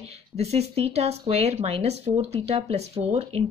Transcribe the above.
This is theta square minus 4 theta plus 4 into